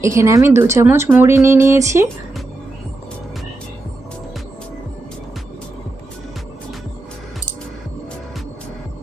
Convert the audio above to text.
এখানে আমি 2 চামচ মৌরি নিয়ে নিয়েছি।